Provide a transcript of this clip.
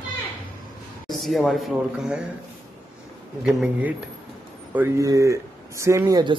ये हमारे फ्लोर का है गेमिंग गेट और ये सेम ही है।